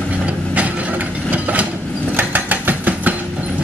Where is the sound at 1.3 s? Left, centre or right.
Right.